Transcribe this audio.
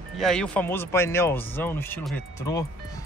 E aí o famoso painelzão no estilo retrô.